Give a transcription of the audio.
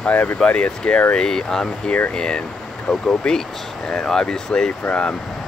Hi everybody, it's Gary. I'm here in Cocoa Beach, and obviously from